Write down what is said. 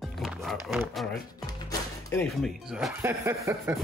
Oh, all right. It ain't for me. So.